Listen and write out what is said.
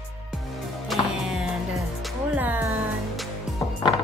And Holland.